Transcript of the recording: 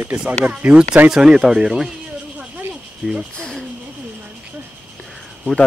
अगर भ्युज चाहिन्छ भने यताबाट हेरौँ है भ्युज। उता।